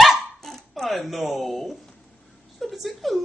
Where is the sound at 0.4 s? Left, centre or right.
Centre.